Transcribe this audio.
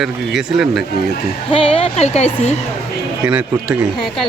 গেছিলেন নাকি এতে? হ্যাঁ, কালকে আইছি। এনায়েতপুর থেকে? হ্যাঁ, কাল।